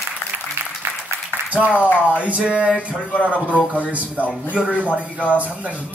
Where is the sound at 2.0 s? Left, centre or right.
Right.